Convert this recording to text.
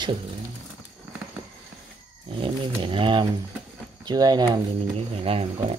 Xử. Đấy, mới phải làm, chưa ai làm thì mình mới phải làm con ạ.